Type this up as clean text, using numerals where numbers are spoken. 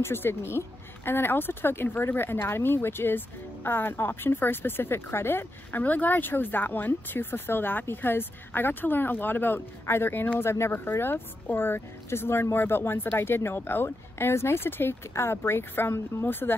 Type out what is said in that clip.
Interested me. And then I also took invertebrate anatomy, which is an option for a specific credit. I'm really glad I chose that one to fulfill that because I got to learn a lot about either animals I've never heard of or just learn more about ones that I did know about. And it was nice to take a break from most of the